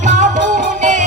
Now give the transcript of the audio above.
બાપુને.